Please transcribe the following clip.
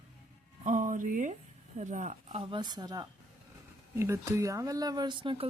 RA ರ, ಅವಸರ. ಇವತ್ತು ಯಾವೆಲ್ಲ ವರ್ಡ್ಸ್ನ.